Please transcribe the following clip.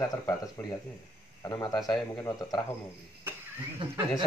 Saya terbatas melihatnya ya. Karena mata saya mungkin untuk trahom mungkin. Ya.